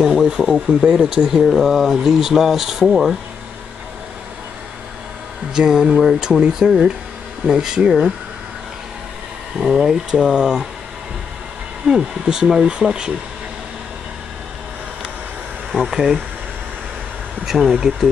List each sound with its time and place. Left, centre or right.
0.0 s speech: centre
5.5 s speech: centre
6.6 s speech: right
9.6 s speech: centre
11.8 s speech: centre
15.7 s speech: centre
17.5 s speech: centre